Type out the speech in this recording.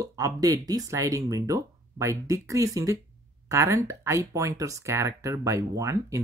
Update the sliding window by decreasing the current iPointer's character by 1 in